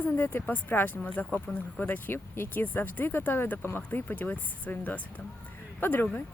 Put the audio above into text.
Знайдете по-справжньому захоплених викладачів, які завжди готові допомогти і поділитися своїм досвідом. По-друге,